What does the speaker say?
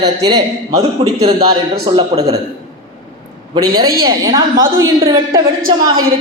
நேரத்திலே மது குடித்திருந்தார் என்று சொல்லப்படுகிறது. இப்படி நிறைய, ஏனால் மது இன்று வெட்ட வெளிச்சமாக.